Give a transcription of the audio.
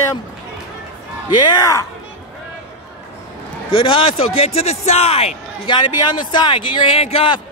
Yeah. Good hustle. Get to the side. You got to be on the side. Get your handcuff.